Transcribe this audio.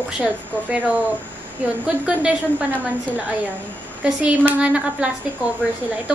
Bookshelf ko. Pero, yun, good condition pa naman sila, ayan. Kasi mga naka-plastic cover sila. Ito.